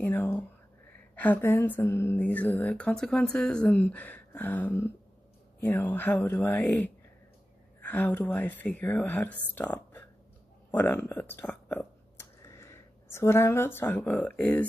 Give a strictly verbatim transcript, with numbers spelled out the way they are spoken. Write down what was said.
you know, happens, and these are the consequences, and, um, you know, how do I, how do I figure out how to stop what I'm about to talk about? So what I'm about to talk about is